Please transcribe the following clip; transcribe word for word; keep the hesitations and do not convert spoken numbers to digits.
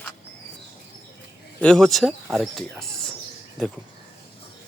এ হচ্ছে আরেকটি গাছ, দেখুন।